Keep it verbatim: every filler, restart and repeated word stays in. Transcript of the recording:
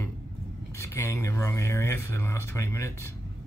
Scanning the wrong area for the last twenty minutes.